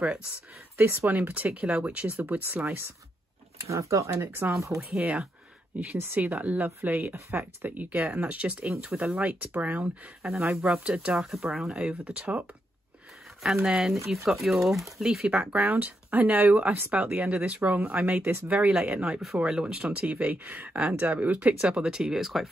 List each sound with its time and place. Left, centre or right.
0.7 s speech: right
3.6 s speech: right
5.9 s speech: right; by 11.8 s centre
11.8 s speech: centre
13.4 s speech: centre
15.2 s speech: right
19.2 s speech: centre